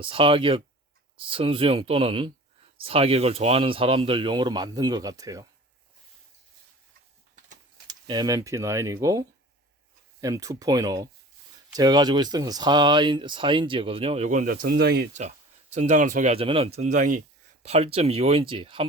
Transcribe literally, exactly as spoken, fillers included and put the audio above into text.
사격 선수용 또는 사격을 좋아하는 사람들용으로 만든 것 같아요. 엠엠피 나인이고 엠 투 점 오. 제가 가지고 있었던 건 사 인, 사 인치거든요. 요거는 이제 전장이, 자, 전장을 소개하자면은 전장이 팔 점 이오 인치, 한